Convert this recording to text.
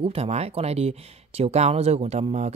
Úp thoải mái. Con này thì chiều cao nó rơi khoảng tầm.